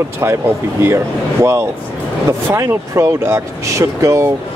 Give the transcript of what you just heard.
Prototype over here. Well, the final product should go